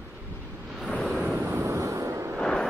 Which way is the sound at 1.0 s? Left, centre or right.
Centre.